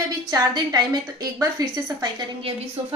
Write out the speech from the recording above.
अभी 4 दिन टाइम है तो एक बार फिर से सफाई करेंगे। अभी सोफा।